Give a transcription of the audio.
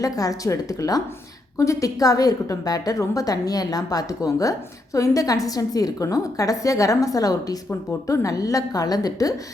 கரைச்சி எடுத்துக்கலாம். கொஞ்சம் திக்காகவே இருக்கட்டும் பேட்டர், ரொம்ப தண்ணியாக இல்லாமல் பார்த்துக்கோங்க. ஸோ இந்த கன்சிஸ்டன்சி இருக்கணும். கடைசியாக கரம் மசாலா ஒரு டீஸ்பூன் போட்டு நல்லா கலந்துட்டு